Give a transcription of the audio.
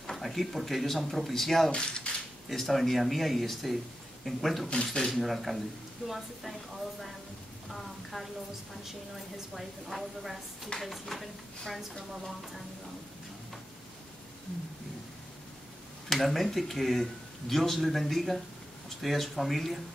Aquí porque ellos han propiciado esta venida mía y este encuentro con usted, señor alcalde. He wants to thank all of them, Carlos, Panchino, and his wife, and all of the rest, because he's been friends from a long time ago. Finalmente, que Dios les bendiga a usted y a su familia.